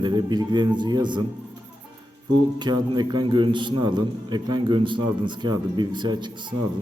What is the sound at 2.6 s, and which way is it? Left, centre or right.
A man's voice, centre.